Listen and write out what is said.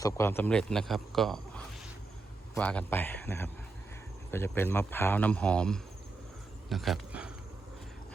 สบความสำเร็จนะครับ ก็ ว่ากันไปนะครับ ก็จะเป็นมะพร้าวน้ำหอม นะครับ